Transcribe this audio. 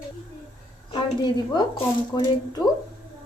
আর দিয়ে দিব কম করে একটু।